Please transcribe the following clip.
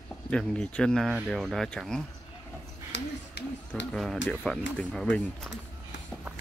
Điểm nghỉ chân đèo Đá Trắng thuộc địa phận tỉnh Hòa Bình.